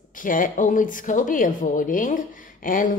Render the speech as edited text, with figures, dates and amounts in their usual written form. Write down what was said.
Omid Scobie avoiding, and